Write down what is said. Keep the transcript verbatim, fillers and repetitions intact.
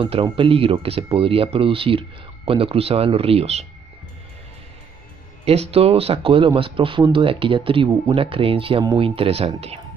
Contra un peligro que se podría producir cuando cruzaban los ríos. Esto sacó de lo más profundo de aquella tribu una creencia muy interesante.